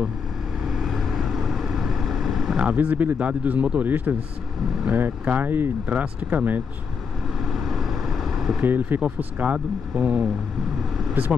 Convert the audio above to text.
A visibilidade dos motoristas cai drasticamente, porque ele fica ofuscado, principalmente.